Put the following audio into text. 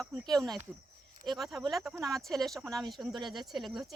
এখন কেউ নাই তুই। এ কথা বলে তখন আমার ছেলে, তখন আমি দৌড়ে যাই, ছেলে ধরছি।